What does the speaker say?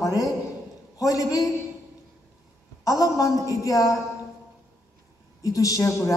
Pare. Hoile bi alopman etia etu share kura.